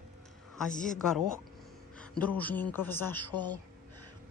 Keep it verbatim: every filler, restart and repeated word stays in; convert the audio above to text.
А здесь горох дружненько взошел.